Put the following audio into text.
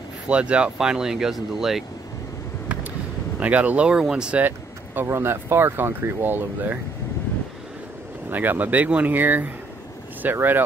Floods out finally and goes into the lake. And I got a lower one set over on that far concrete wall over there. And I got my big one here set right out.